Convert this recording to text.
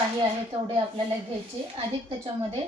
आहे तेवढे आपल्याला घ्यायचे. अधिक त्याच्यामध्ये.